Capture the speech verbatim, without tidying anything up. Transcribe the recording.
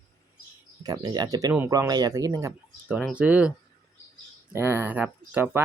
ครับอาจจะเป็นมุมกล้องอะไรอย่างสักนิดนึงครับ ตัวหนังสือ อ่าครับก็